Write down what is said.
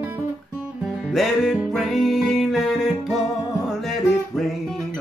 Let it rain, let it pour, let it rain.